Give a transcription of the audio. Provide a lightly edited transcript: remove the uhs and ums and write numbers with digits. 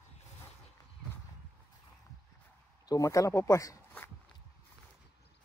So makanlah puas-puas.